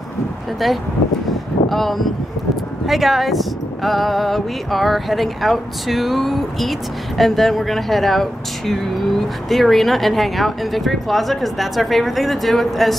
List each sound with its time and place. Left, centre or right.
0.6 s speech: centre